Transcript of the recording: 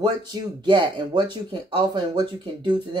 What you get and what you can offer and what you can do to them.